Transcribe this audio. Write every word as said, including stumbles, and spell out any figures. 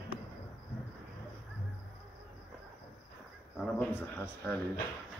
أنا بمزح، حاسس حالي.